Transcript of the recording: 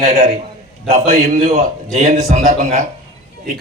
గారి 78వ జయంతి సందర్భంగా.